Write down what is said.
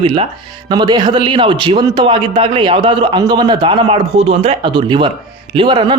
ಇಲ್ಲ. ನಮ್ಮ ದೇಹದಲ್ಲಿ ನಾವು ಜೀವಂತವಾಗಿದ್ದಾಗಲೇ ಯಾವುದಾದ್ರೂ ಅಂಗವನ್ನು ದಾನ ಮಾಡಬಹುದು ಅಂದರೆ ಅದು ಲಿವರ್. ಲಿವರನ್ನು.